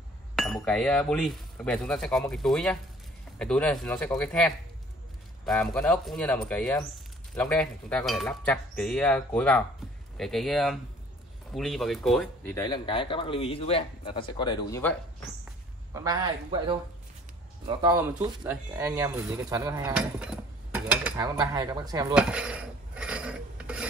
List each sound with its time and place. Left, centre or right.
0.4 s speech: centre
12.6 s speech: centre
15.9 s a man's voice: centre
21.2 s a man's voice: centre
22.1 s mechanisms: centre